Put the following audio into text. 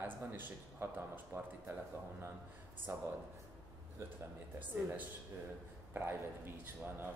Házban, és egy hatalmas parti telep, ahonnan szabad 50 méter széles private beach van.